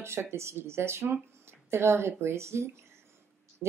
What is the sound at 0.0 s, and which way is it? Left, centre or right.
Speech, right.